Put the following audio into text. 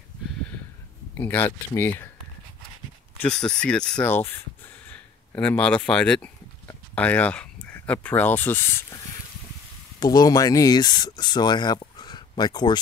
And got me just the seat itself, and I modified it. I have paralysis below my knees, so I have my core.